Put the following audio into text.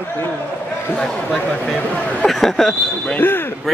Like my favorite.